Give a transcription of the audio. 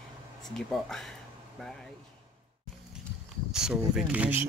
Sige po. Bye! So, vacation.